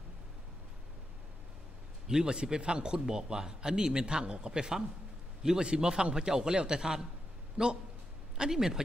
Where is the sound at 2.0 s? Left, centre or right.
Centre.